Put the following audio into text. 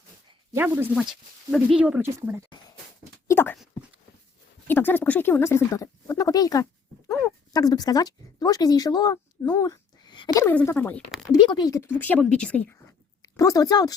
Я буду знімати нові відео про чистку монет. І так, зараз покажу, які у нас результати. Одна копійка, ну, так би сказати, трошки зійшло, ну, а я думаю, результат нормальний. 2 копійки тут вообще бомбічний. Просто оця от.